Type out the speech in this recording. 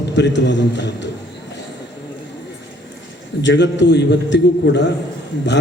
ಭರಿತವಾದಂತಹದ್ದು. ಜಗತ್ತು ಇವತ್ತಿಗೂ ಕೂಡ.